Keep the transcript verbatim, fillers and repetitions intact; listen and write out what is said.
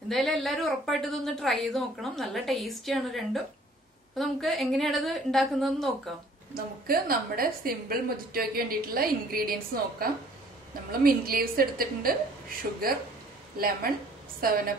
എന്തായാലും എല്ലാവരും ഉറപ്പായിട്ട് ഇതൊന്ന് ട്രൈ ചെയ്ത് നോക്കണം. നല്ല ടേസ്റ്റിയാണ് രണ്ടും. അപ്പൊ നമുക്ക് എങ്ങനെയാണത് ഉണ്ടാക്കുന്നതെന്ന് നോക്കാം. നമുക്ക് നമ്മുടെ സിമ്പിൾ മൊജിറ്റോയ്ക്ക് വേണ്ടിയിട്ടുള്ള ഇൻഗ്രീഡിയൻസ് നോക്കാം. നമ്മൾ മിന്റ് ലീവ്സ് എടുത്തിട്ടുണ്ട്, sugar, lemon, seven.